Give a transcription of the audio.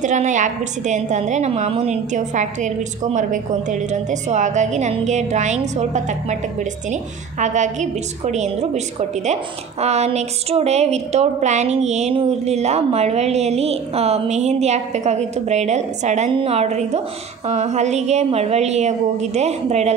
ಚಿತ್ರನ ಯಾಕೆ ಬಿಡಿಸಿದೆ ಅಂತಂದರೆ, ನಮ್ಮ ಮಾಮೂನ ಹೆಂಡ್ತಿಯವ್ರ ಫ್ಯಾಕ್ಟ್ರಿಯಲ್ಲಿ ಬಿಡಿಸ್ಕೊಂಬರ್ಬೇಕು ಅಂತ ಹೇಳಿದ್ರಂತೆ. ಸೊ ಹಾಗಾಗಿ ನನಗೆ ಡ್ರಾಯಿಂಗ್ ಸ್ವಲ್ಪ ತಕ್ಕ ಮಟ್ಟಕ್ಕೆ ಬಿಡಿಸ್ತೀನಿ, ಹಾಗಾಗಿ ಬಿಡಿಸ್ಕೊಡಿ ಅಂದರು, ಬಿಡಿಸ್ಕೊಟ್ಟಿದ್ದೆ. Next day without planning ಏನೂ ಇರಲಿಲ್ಲ. ಮಳವಳ್ಳಿಯಲ್ಲಿ ಮೆಹಂದಿ ಹಾಕಬೇಕಾಗಿತ್ತು, bridal sudden order ಇದು. ಅಲ್ಲಿಗೆ ಮಳವಳ್ಳಿಯಾಗಿ ಹೋಗಿದ್ದೆ ಬ್ರೈಡಲ್.